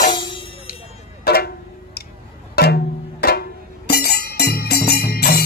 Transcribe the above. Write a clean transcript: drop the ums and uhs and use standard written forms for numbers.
(no speech)